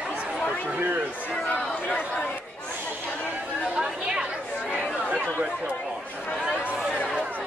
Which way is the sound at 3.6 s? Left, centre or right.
Centre.